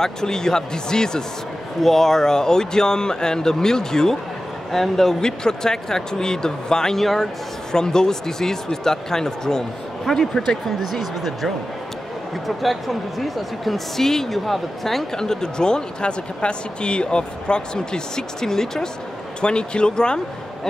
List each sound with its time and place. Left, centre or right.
0.0 s speech: centre
5.2 s speech: centre
10.8 s speech: centre
19.4 s speech: left